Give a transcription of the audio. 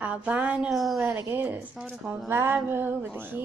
Albino alligators gone Photo-Flo and viral with the